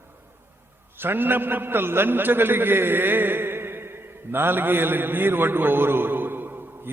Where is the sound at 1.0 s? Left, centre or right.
Right.